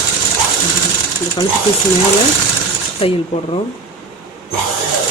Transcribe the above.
இந்த கழுத்து பீஸ் மேலே தையல் போடுறோம்.